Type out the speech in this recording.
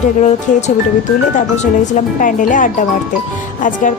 Egg roll খেয়ে ছবি টবি তুলে তারপর চলে গেছিলাম প্যান্ডেলে আড্ডা মারতে। আজকে আর